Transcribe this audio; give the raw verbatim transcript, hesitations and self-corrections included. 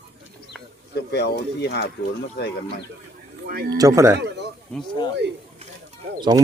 จะไปเอาที่ห้าตัวมาใส่กันไหม จบเท่าไหร่ สอง